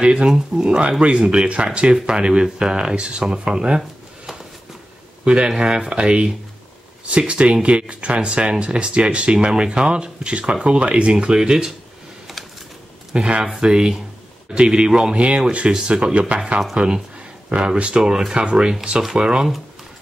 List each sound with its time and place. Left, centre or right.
0.0 s speech: right
5.2 s speech: right
11.3 s speech: centre
13.1 s speech: right
15.1 s speech: right